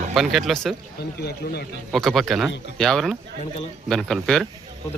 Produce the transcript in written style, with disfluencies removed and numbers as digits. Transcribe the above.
పనికి ఎట్లా వస్తుంది? ఒక పక్కన. ఎవరన్నా? బెనకల్. పేరు?